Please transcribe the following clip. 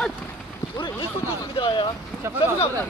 Oraya niye sokuyorsun bir daha ya? Şafak abi.